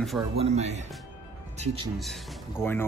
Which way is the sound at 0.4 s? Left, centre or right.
Right.